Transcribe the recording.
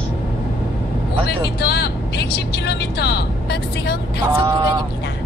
500m 앞 110km. 박스형 단속 구간입니다.